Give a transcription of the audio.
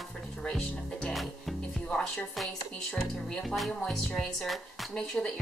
For the duration of the day. If you wash your face, be sure to reapply your moisturizer to make sure that your